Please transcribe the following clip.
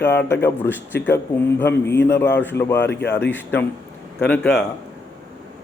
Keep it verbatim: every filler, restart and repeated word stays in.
కర్కాటక, వృశ్చిక, కుంభ, మీన రాశుల వారికి అరిష్టం కనుక.